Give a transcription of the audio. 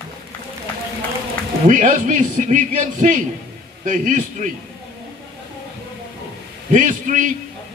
As we can see the history. History.